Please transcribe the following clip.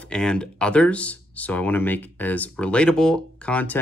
And others. So I want to make as relatable content.